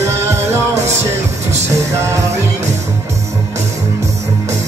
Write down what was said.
À l'ancienne, tu sais, darling.